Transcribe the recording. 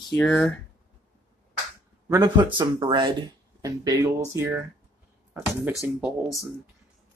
Here, we're going to put some bread and bagels here. Got some mixing bowls and.